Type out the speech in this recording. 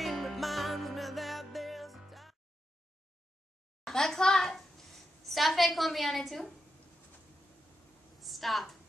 Reminds me that there's a time. Meklat. Ça fait combien et tout? Stop.